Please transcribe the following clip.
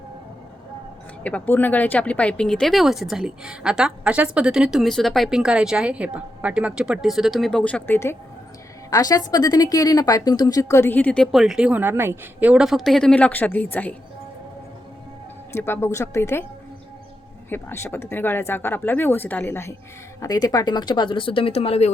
हे पहा, पूर्ण गळ्याची आपली पायपिंग इथे व्यवस्थित झाली. आता अशाच पद्धतीने तुम्ही सुद्धा पायपिंग करायची आहे. हे पहा, पाठीमागची पट्टीसुद्धा तुम्ही बघू शकता इथे. अशाच पद्धतीने केली ना पायपिंग, तुमची कधीही तिथे पलटी होणार नाही. एवढं फक्त हे तुम्ही लक्षात घ्यायचं आहे. हे पहा, बघू शकता इथे. हे पहा, अशा पद्धतीने गळ्याचा आकार आपला व्यवस्थित आलेला आहे. आता इथे पाठीमागच्या बाजूला सुद्धा मी तुम्हाला व्यवस्थित.